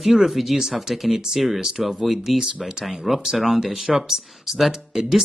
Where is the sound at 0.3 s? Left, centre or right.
Centre.